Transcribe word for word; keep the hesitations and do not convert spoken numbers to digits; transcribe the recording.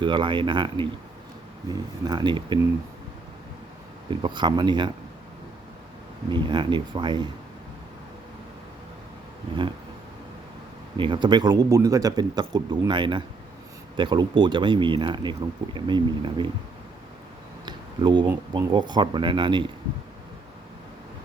คืออะไรนะฮะนี่ นี่นะฮะนี่เป็น เป็นประคำอันนี้ฮะ นี่ฮะนี่ไฟ นะฮะ นี่ครับถ้าเป็นของหลวงปู่บุญนี่ก็จะเป็นตะกรุดอยู่ข้างในนะ แต่ของหลวงปู่จะไม่มีนะฮะนี่ของหลวงปู่ยังไม่มีนะพี่ รูบางบางก็คอดหมดแล้วนะนี่